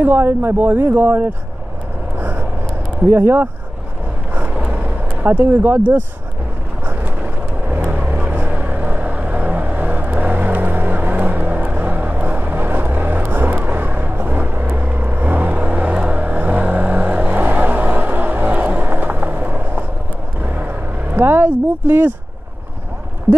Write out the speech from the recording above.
We got it, my boy, we got it. We are here. I think we got this. Guys, move please.